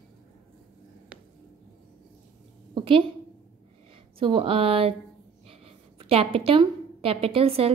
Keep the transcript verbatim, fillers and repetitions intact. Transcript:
Okay, so uh, tapetum, tapetal cell.